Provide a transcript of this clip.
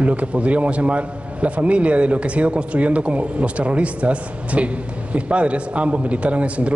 Lo que podríamos llamar la familia de lo que se ha ido construyendo como los terroristas. Sí. Mis padres, ambos militaron en Sendero.